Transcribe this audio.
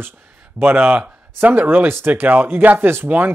But some that really stick out. You got this one